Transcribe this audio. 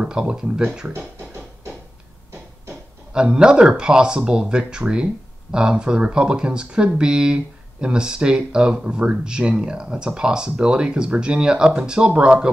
Republican victory. Another possible victory for the Republicans could be in the state of Virginia. That's a possibility because Virginia, up until Barack